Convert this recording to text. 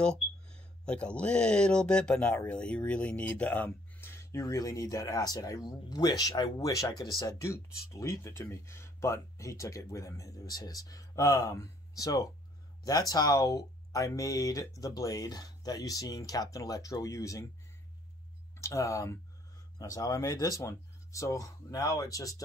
Like a little bit, but not really. You really need that acid. I wish I could have said, dude, just leave it to me. But he took it with him. It was his. So that's how I made the blade that you've seen Captain Electro using. That's how I made this one. So now it's just